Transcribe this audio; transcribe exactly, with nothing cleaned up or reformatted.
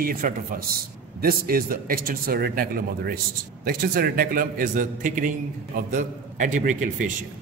In front of us, this is the extensor retinaculum of the wrist. The extensor retinaculum is the thickening of the antebrachial fascia.